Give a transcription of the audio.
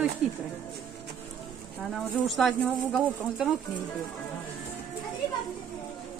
Хитрый. Она уже ушла от него в уголок, он все равно к ней идет.